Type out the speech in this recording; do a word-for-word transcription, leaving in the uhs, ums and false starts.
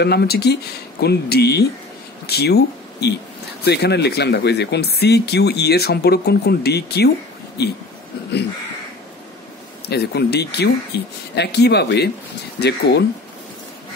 নাম হচ্ছে কি কোণ D Q E. তো এখানে লিখলাম দেখো, এই যে কোণ C Q E এর সম্পূরক কোণ কোণ D Q E, এই যে কোণ D Q E. একইভাবে যে কোণ